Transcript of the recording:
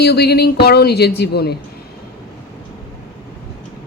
New beginning করো নিজের জীবনে।